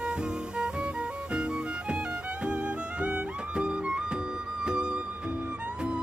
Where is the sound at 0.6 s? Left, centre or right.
Centre.